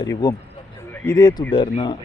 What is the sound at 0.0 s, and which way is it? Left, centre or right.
A man's voice, centre.